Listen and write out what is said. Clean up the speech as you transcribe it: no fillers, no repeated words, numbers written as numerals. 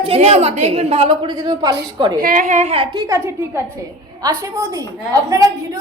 চেনে আমাকে। দেখবেন ভালো করে যেন পালিশ করে। হ্যাঁ হ্যাঁ হ্যাঁ, ঠিক আছে ঠিক আছে। আসে বৌদি, আপনারা ভিডিও।